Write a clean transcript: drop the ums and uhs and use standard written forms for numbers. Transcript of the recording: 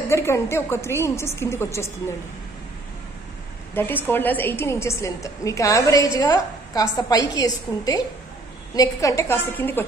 దగ్గరికి అంటే ఒక 3 ఇంచెస్ కిందికి వచ్చేస్తుందండి. That is called as 18 inches length. మీకు యావరేజ్గా కాస్త పైకి వేసుకుంటే నెక్ కంటే కాస్త కిందికి.